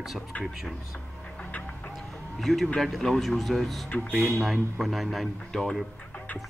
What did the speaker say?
Subscriptions. YouTube Red allows users to pay $9.99.